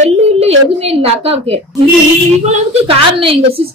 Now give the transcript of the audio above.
எள்ளு இல்ல எதுவுமே இல்ல அக்காவுக்கு. இவ்வளவுக்கு காரணம் எங்க சிஸ்டர்.